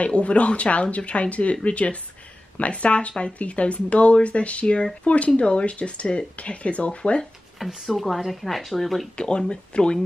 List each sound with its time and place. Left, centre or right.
0.0 s speech: left
7.5 s speech: centre
9.1 s speech: left